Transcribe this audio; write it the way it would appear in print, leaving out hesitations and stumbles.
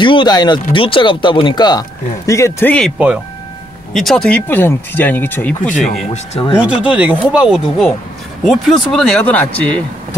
뉴 다이너, new자가 없다 보니까 이게 되게 이뻐요. 이 차 되게 이쁘죠, 디자인이. 그쵸? 이쁘죠, 이게. 멋있잖아요. 우드도 이게 호박 우드고, 오피러스보다는 얘가 더 낫지.